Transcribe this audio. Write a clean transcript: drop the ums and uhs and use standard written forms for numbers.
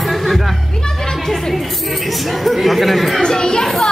ఒక్క నిమిషం.